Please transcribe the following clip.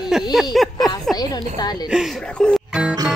Ĩĩ, aca, ĩno nĩ talent.